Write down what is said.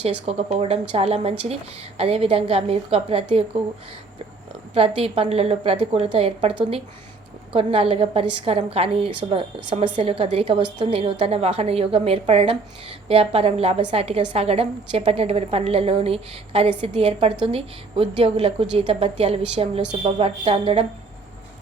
చేసుకోకపోవడం చాలా మంచిది. అదేవిధంగా మీ యొక్క ప్రతి పనులలో ప్రతికూలత ఏర్పడుతుంది. కొన్నాళ్ళుగా పరిష్కారం కాని సమస్యలు కదలిక వస్తుంది. నూతన వాహన యోగం ఏర్పడడం, వ్యాపారం లాభసాటిగా సాగడం, చేపట్టినటువంటి పనులలోని కార్యసిద్ధి ఏర్పడుతుంది. ఉద్యోగులకు జీతభత్యాల విషయంలో శుభవార్త అందడం.